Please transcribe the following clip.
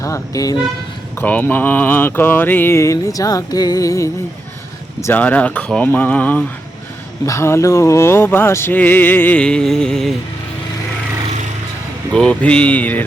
থাকেন, ক্ষমা করেন যাকে, যারা ক্ষমা ভালোবাসে। গভীর।